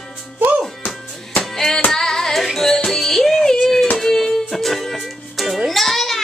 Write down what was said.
Woo! And I believe.